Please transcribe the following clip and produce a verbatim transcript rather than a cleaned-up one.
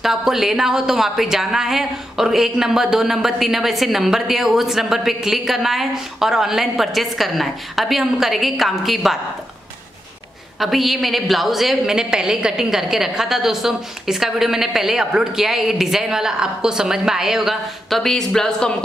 तो आपको लेना हो तो वहाँ पे जाना है और एक नंबर, दो नंबर, तीन नंबर ऐसे नंबर दिया है, उस नंबर पे क्लिक करना है और ऑनलाइन परचेस करना है। अभी हम करेंगे काम की बात। अभी ये मैंने ब्लाउज है, मैंने पहले ही कटिंग करके रखा था दोस्तों, इसका वीडियो मैंने पहले ही अपलोड किया है। ये डिजाइन वाला आपको समझ में आया होगा। तो अभी इस ब्लाउज को हमको